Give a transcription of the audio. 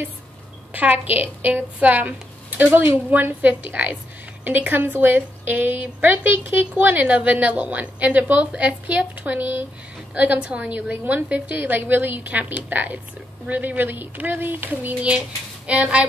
This packet, it was only $1.50, guys, and it comes with a birthday cake one and a vanilla one, and they're both SPF 20. Like I'm telling you, like $1.50, like really you can't beat that. It's really, really, really convenient, and I